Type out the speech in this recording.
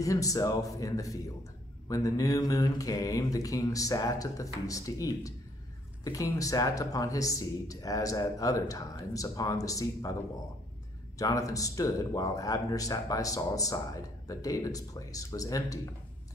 Himself in the field. When the new moon came, the king sat at the feast to eat. The king sat upon his seat, as at other times, upon the seat by the wall. Jonathan stood while Abner sat by Saul's side, but David's place was empty.